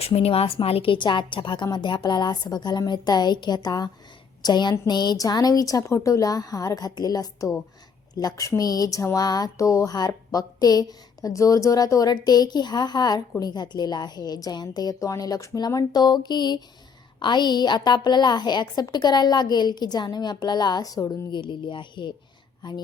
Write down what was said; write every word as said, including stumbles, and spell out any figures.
लक्ष्मी निवास मालिकेच्या आजच्या भागामध्ये आपल्याला असं बघायला मिळतं आहे की आता जयंतने जान्हवीच्या फोटोला हार घातलेला असतो. लक्ष्मी जेव्हा तो हार बघते तर जोरजोरात ओरडते की हा हार कुणी घातलेला आहे. जयंत येतो आणि लक्ष्मीला म्हणतो की आई, आता आपल्याला हे ॲक्सेप्ट करायला लागेल की जान्हवी आपल्याला सोडून गेलेली आहे. आणि.